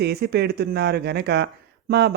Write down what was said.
చేసి పెడుతున్నారు గనక మా.